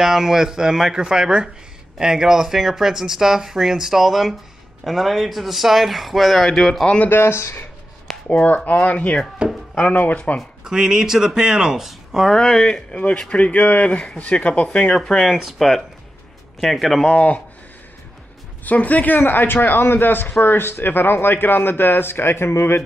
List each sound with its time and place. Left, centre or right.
0.0 s speech: centre
7.1 s speech: left
8.3 s speech: left
10.6 s speech: centre
12.3 s speech: centre
12.7 s speech: left
15.0 s speech: centre
17.0 s speech: left
18.6 s a man's voice: left